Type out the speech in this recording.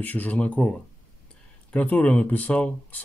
Жернакова, которую написал.